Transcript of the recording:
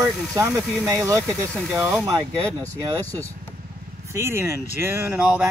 And some of you may look at this and go, oh my goodness, you know, this is feeding in June and all that.